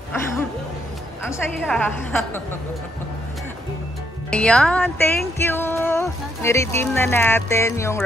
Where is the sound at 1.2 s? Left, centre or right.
Centre.